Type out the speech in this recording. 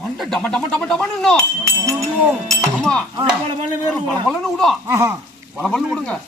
டம டம டம டமன்னு. ஆமா, பல பலன்னு விடும். பல பலன்னு விடுங்க.